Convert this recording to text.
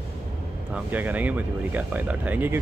तो हम क्या करेंगे, मजबूरी का फ़ायदा उठाएंगे।